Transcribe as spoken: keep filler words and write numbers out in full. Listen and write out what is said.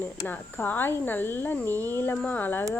நான் காய் நல்லா நீளமாக அழகாக.